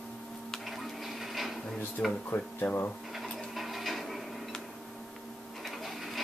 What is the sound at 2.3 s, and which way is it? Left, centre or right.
Speech, left.